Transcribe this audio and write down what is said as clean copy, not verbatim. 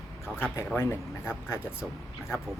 เขาค่าแพ็ก101นะครับค่าจัดส่งนะครับผม